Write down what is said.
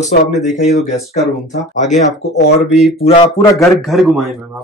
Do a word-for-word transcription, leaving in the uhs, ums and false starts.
दोस्तों आपने देखा ये तो गेस्ट का रूम था, आगे आपको और भी पूरा पूरा घर घर घुमाए मैम।